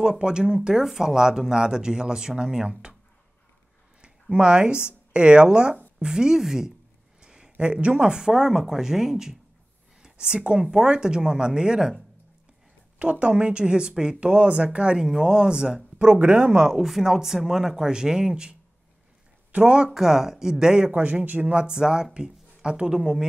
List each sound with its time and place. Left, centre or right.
0.0 s speech: centre
4.0 s speech: right
7.2 s a sound: centre
8.2 s speech: centre
13.0 s speech: right
16.2 s speech: right
16.4 s speech: centre
16.8 s speech: centre
21.0 s speech: right
21.5 s speech: centre